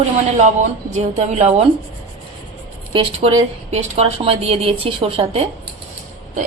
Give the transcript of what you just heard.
পরিমাণে লবণ, যেহেতু আমি লবণ পেস্ট করার সময় দিয়ে দিয়েছি সরষাতে। তো।